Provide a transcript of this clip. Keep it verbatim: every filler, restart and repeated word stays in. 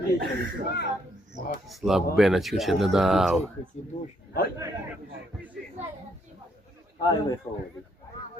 Слабиночку ще не дав. Ай, виходить.